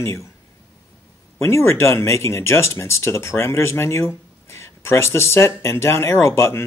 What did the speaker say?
When you are done making adjustments to the parameters menu, press the set and down arrow button.